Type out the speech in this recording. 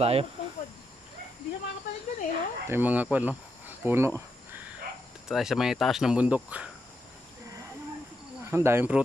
Tayo. Hindi siya makakapalig dun eh, no? Ito yung mga kwan, no? Puno. Dito tayo sa may taas ng bundok. Ang daming prutas.